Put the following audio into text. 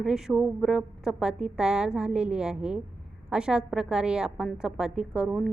शुभ्र चपाती तयार झालेली आहे. अशाच प्रकारे आपण चपाती करून.